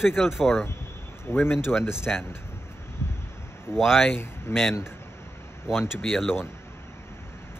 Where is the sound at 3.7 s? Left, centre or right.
Centre.